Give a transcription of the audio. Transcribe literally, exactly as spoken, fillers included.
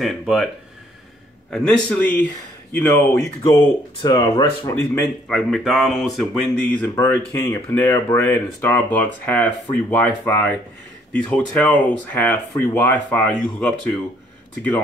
But initially, you know, you could go to a restaurant, these men like McDonald's and Wendy's and Burger King and Panera Bread and Starbucks have free Wi-Fi. These hotels have free Wi-Fi you hook up to to get on.